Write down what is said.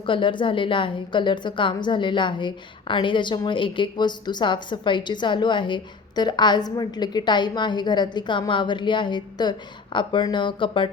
Colour झालेला आहे, कलरचं काम झालेलं आहे आणि त्याच्यामुळे एक एक वस्तू साफसफाईची चालू आहे. तर आज म्हटलं की टाईम आहे, घरातली कामं आवरली आहेत, तर आपण कपाट.